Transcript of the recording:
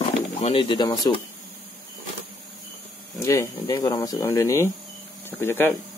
Mana dia dah masuk. Okay, and then korang masukkan benda ni. Aku cakap.